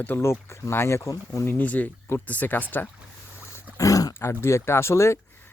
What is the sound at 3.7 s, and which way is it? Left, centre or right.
Dog, left.